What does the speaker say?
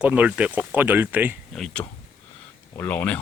꽃 열대 여기 있죠. 올라오네요.